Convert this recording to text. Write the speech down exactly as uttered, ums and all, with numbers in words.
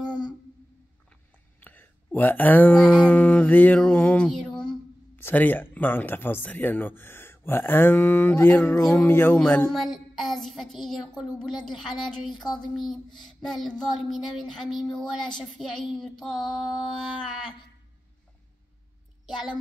وأنذرهم. وأنذرهم. سريع، ما عم تحفظ سريع إنه وأنذرهم يوم يوم الآزفة إذ القلوب لدى الحناجر كاظمين ما للظالمين من حميم ولا شفيع يطاع. يعلم.